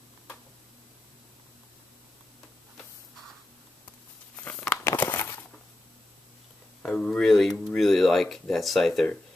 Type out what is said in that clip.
I really, really like that Scyther.